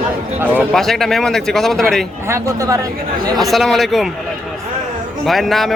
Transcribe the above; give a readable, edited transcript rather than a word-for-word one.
ও, পাশে একটা মেহমান দেখছি, কথা বলতে পারি? হ্যাঁ, করতে পারেন। আসসালামু আলাইকুম। ভাইয়ের নাম?